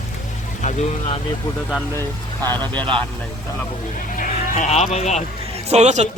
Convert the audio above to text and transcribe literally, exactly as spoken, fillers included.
अजून आम्ही पुढं चाललोय, खायला बियाला आणलाय, चला बघूया. हा बघा, चौदा.